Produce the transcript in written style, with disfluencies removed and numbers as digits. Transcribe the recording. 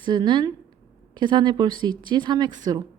X는 계산해 볼 수 있지. 3x로.